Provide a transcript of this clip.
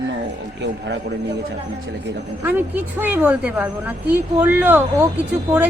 কেউ ভাড়া করে নিয়ে গেছে আপনার ছেলেকে, এরকম? আমি কিছুই বলতে পারবো না কি করলো ও, কিছু করে।